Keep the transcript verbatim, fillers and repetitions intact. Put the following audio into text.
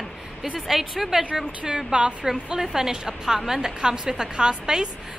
This is a two bedroom, two bathroom, fully furnished apartment that comes with a car space.